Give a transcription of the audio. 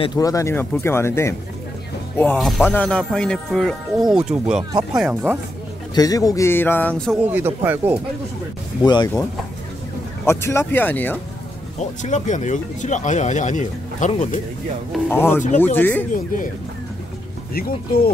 돌아다니면 볼 게 많은데, 와, 바나나, 파인애플, 오, 저거 뭐야, 파파야인가? 돼지고기랑 소고기도 팔고. 뭐야 이건? 아, 틸라피아 아니에요? 틸라피아네. 여기 아니에요. 다른 건데? 아, 뭐지? 생겼는데 이것도.